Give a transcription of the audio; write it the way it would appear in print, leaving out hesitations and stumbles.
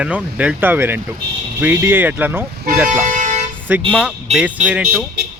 Delta variant, VDI ఎట్లనో ఇది అట్లా. Sigma base variant.